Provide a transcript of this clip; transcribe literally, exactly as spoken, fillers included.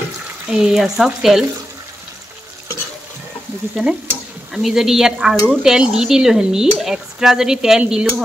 এইয়া চাওক তেল দেখিছেনে? আমি যদি ইয়াত আৰু তেল দি দিলোহেঁতেন, এক্সট্ৰা যদি তেল দিলোঁ।